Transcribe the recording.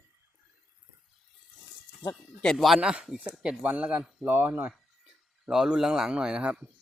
สัก7 วันอะอีกสัก7 วันแล้วกัน รอหน่อย รอรุ่นหลังๆหน่อยนะครับ